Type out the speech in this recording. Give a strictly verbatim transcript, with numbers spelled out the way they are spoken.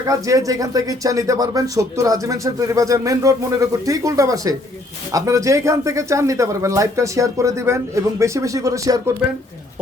টাকা। যে যেখান থেকে ইচ্ছা নিতে পারবেন। সত্তর হাজি ম্যানশন, টেরিবাজার মেন রোড, মনে রেখো ঠিক উল্টা পাশে। আপনারা যেখান থেকে চান নিতে পারবেন। লাইভটা শেয়ার করে দিবেন এবং বেশি বেশি করে শেয়ার করবেন।